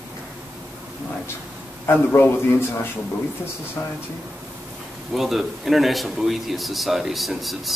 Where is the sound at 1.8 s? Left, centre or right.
Left.